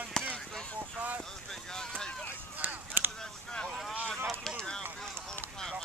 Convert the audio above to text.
2, 3, 4, 5. Another thing, guys, hey, after that snap, they should have to move downfield the whole time.